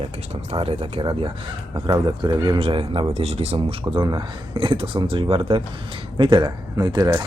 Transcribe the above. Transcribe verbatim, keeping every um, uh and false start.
Jakieś tam stare takie radia, naprawdę, które wiem, że nawet jeżeli są uszkodzone, to są coś warte. No i tyle, no i tyle.